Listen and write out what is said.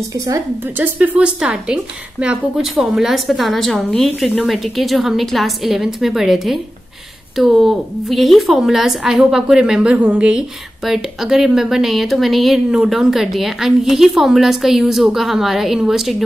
के साथ। Just before starting मैं आपको कुछ फॉर्मूलाज बताना चाहूंगी ट्रिग्नोमेट्री के जो हमने क्लास 11th में पढ़े थे। तो यही formulas I hope आपको रिमेंबर होंगे ही, बट अगर रिमेंबर नहीं है तो मैंने ये नोट डाउन कर दिया है। एंड यही फॉर्मूलाज का यूज होगा हमारा इनवर्स।